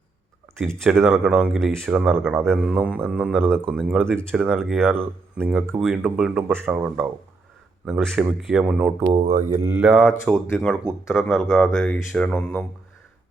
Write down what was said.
തിരിച്ചടി നൽകണമെങ്കിൽ ഈശ്വരൻ നൽകണം. അതെന്നും എന്നും നിലനിൽക്കും. നിങ്ങൾ തിരിച്ചടി നൽകിയാൽ നിങ്ങൾക്ക് വീണ്ടും വീണ്ടും പ്രശ്നങ്ങളുണ്ടാവും. നിങ്ങൾ ക്ഷമിക്കുക, മുന്നോട്ട് പോവുക. എല്ലാ ചോദ്യങ്ങൾക്കും ഉത്തരം നൽകാതെ ഈശ്വരനൊന്നും.